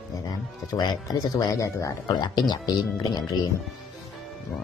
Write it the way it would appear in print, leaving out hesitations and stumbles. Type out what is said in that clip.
Ya kan, sesuai. Tadi sesuai aja tuh. Kalau ya pink ya pink, green ya green.